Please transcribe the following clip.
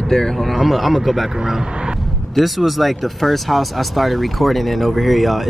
There, hold on. I'm gonna go back around. This was like the first house I started recording in over here, y'all.